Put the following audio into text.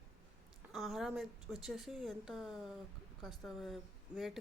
ఆహారం వచ్చేసి ఎంత కాస్త వెయిట్.